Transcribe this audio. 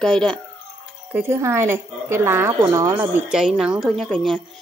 Cây đấy. Cây thứ hai này, cái lá của nó là bị cháy nắng thôi nha cả nhà.